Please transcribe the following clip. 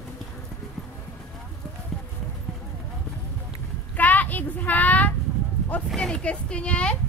KXH od stěny ke stěně.